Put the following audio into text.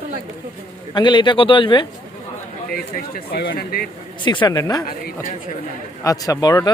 Uncle, এটা কত আসবে? 600 না? আচ্ছা, বড়টা।